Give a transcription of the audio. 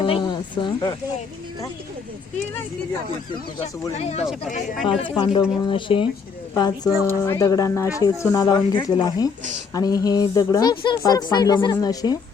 असं पाच पांडव म्हणून असे पाच दगडांना असे चुना लावून घेतलेला आहे आणि हे दगड पाच पांडव म्हणून असे.